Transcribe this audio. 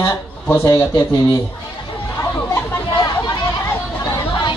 ฮะโพชัยกับเทพทีวี